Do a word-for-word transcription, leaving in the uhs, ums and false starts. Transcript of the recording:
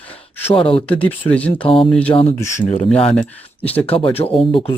Şu aralıkta dip sürecini tamamlayacağını düşünüyorum. Yani işte kabaca on dokuz.